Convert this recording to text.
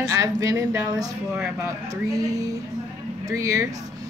I've been in Dallas for about three years.